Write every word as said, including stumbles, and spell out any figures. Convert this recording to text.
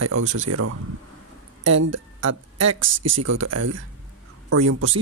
Ay also zero. And at x is equal to L, or yung position